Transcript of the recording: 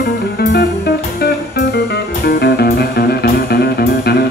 (no speech)